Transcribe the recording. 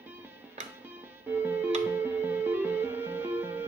(no speech)